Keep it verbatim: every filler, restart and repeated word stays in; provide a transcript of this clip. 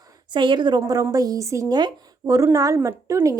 செய்கிறது ரொம்ப ரொம்ப ஈஸிங்க. ஒரு நாள் மட்டும் நீங்கள்.